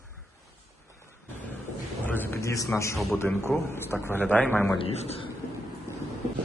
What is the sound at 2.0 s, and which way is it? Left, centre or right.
Speech, left.